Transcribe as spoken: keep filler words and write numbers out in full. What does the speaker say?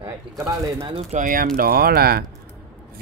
Đấy, thì các bác lên mã giúp cho em đó là.